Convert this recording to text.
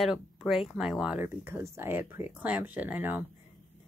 I had to break my water because I had preeclampsia, and I know.